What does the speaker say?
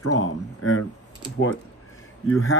Strom. And what you have